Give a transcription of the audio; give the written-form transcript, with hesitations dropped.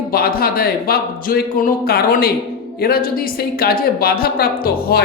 বাধা দেয় বা যে কোনো কারণে এরা যদি সেই কাজে বাধাপ্রাপ্ত হয়।